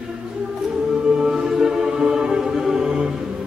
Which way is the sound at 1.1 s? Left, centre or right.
Centre.